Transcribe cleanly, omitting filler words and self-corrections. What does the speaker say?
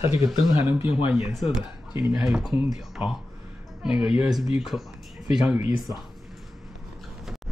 它这个灯还能变换颜色的，这里面还有空调，那个 USB 口，非常有意思啊。